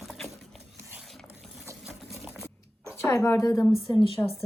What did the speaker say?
Bir çay bardağı da mısır nişastası.